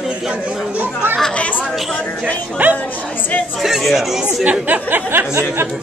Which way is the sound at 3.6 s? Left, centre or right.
Centre.